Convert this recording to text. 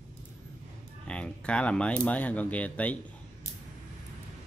Hàng khá là mới, mới hơn con kia tí.